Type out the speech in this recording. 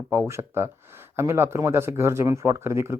पाहू शकता. आम्ही लातूरमध्ये असे घर, जमीन, प्लॉट खरेदी.